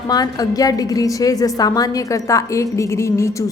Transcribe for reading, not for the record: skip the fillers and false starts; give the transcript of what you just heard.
તાપમાન 11 ડિગ્રી છે, જે સામાન્ય કરતાં 1 ડિગ્રી નીચું.